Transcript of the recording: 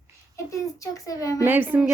Hepinizi çok seviyorum Mevsim.